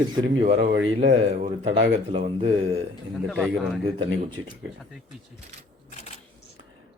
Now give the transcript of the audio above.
திரும்பி வர வழியில் ஒரு தடாகத்தில் வந்து இந்த டைகர் வந்து தண்ணி குடிச்சிட்ருக்கு.